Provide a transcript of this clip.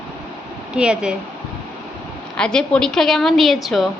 ঠিক আছে। আজকে পরীক্ষা কেমন দিয়েছো?